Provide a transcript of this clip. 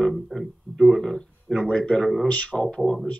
and do it in a way better than a scalpel. And there's